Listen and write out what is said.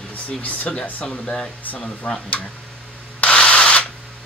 You can see we still got some in the back, some in the front here.